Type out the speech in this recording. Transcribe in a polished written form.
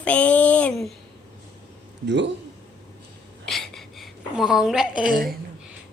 เฟน อยู่ มองด้วยเออ